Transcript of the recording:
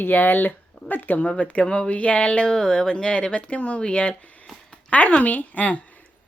ఉయ్యాలు, బతుకమ్మ బతుకమ్మ ఉయ్యాలో, బంగారు బతుకమ్మ ఉయ్యాలు. ఆడు మమ్మీ.